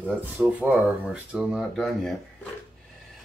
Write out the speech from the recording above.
That's so far. We're still not done yet.